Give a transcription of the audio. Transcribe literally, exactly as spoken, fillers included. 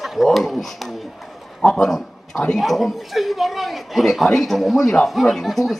어이구 씨. 아빠는 가랭이 조금 그래 가랭이 좀 오물리라. 불알이 우쪽으로.